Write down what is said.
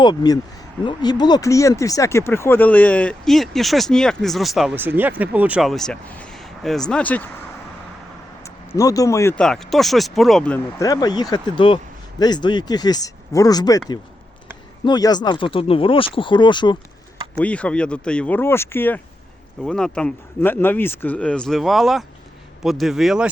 Обмін. Ну, і було, клієнти всякі приходили, і щось ніяк не зросталося, ніяк не получалося. Значить, ну, думаю, так, то щось пороблено. Треба їхати десь до якихось ворожбитів. Ну, я знав тут одну ворожку хорошу. Поїхав я до тієї ворожки, вона там на віск зливала, подивилася.